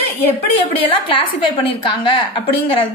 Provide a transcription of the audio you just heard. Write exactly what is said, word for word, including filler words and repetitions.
எப்படி எப்படி எல்லாம் கிளாசிஃபை பண்ணிருக்காங்க அப்படிங்கறது.